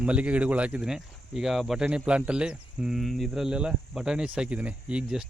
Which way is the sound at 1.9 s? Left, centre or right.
Right.